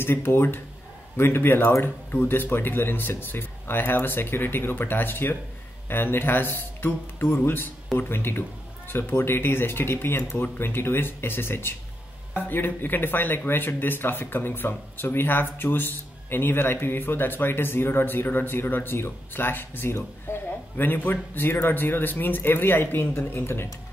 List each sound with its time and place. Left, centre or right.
0.0 s speech: left